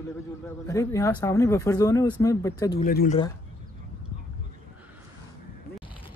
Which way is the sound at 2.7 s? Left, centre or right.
Left.